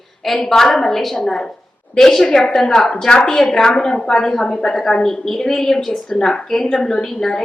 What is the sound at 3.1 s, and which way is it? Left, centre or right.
A woman's voice, left.